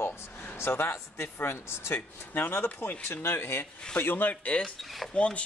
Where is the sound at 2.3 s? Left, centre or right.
Left.